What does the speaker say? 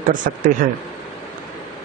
कर सकते हैं।